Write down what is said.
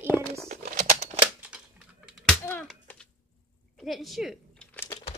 Yeah, just... It didn't shoot.